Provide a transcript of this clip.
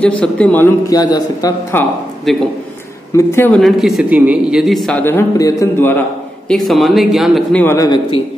जब सत्य मालूम किया जा सकता था। देखो, मिथ्या वर्णन की स्थिति में यदि साधारण प्रयत्न द्वारा एक सामान्य ज्ञान रखने वाला व्यक्ति।